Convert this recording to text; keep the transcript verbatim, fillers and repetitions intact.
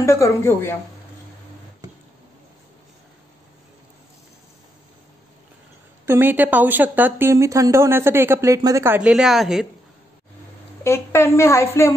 थंड करून घेऊया. तुम्ही इथे पाहू शकता तीळ मी थंड होण्यासाठी एका प्लेटमध्ये काढलेले आहेत. एक पॅन मी हाय फ्लेम.